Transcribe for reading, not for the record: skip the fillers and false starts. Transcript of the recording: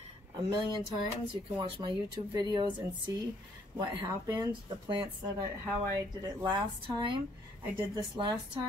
A million times. You can watch my YouTube videos and see what happened. The plants that how I did it last time. I did this last time.